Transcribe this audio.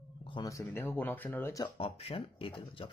ঘন সেমি। দেখো কোন অপশানে রয়েছে, অপশান এতে রয়েছে।